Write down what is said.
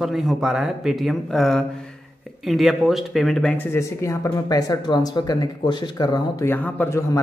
नहीं हो पा रहा है Paytm India post payment bank से। जैसे कि यहाँ पर मैं पैसा ट्रांसफ़र करने की कोशिश कर रहा हूँ तो यहाँ पर जो हमारा